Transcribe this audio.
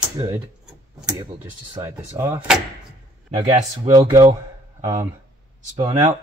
Should be able just to slide this off. Now gas will go spilling out.